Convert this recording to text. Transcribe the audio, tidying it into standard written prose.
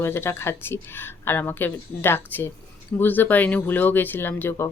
ভাজাটা খাচ্ছি আর আমাকে ডাকছে। বুঝতে পারিনি, ভুলেও গেছিলাম যে।